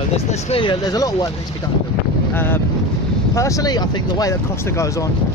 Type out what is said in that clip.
There's clearly a lot of work that needs to be done. Personally, I think the way that Costa goes on